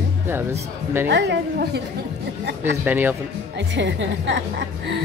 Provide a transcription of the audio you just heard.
Yeah, there's many of them. There's many of them.